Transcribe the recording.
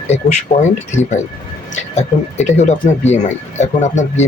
21.35। এখন এটাই হলো আপনার বিএমআই। এখন আপনার।